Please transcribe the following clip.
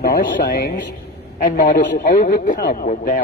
Thy sayings, and mightest overcome when thou